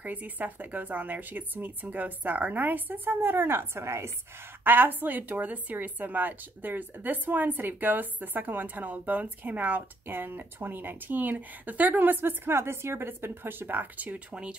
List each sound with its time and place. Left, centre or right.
0.0 s speech: right
4.6 s speech: right; by 14.6 s centre